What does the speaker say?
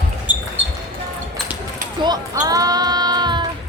좋아. 아.